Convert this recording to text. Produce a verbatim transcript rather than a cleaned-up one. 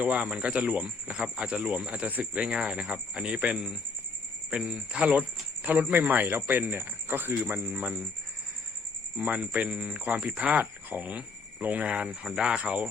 ว่ามันก็จะหลวมนะครับ อาจจะหลวมอาจจะสึกได้ง่ายนะครับ อันนี้เป็น เป็นถ้ารถถ้ารถใหม่ๆแล้วเป็นเนี่ยก็คือมันมัน มันเป็นความผิดพลาดของโรงงาน Honda เขา